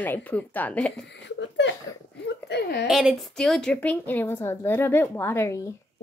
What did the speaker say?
And I pooped on it. What the heck? And it's still dripping, and it was a little bit watery.